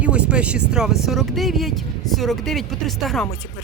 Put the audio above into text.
І ось перші страви 49, 49 по 300 грам оці.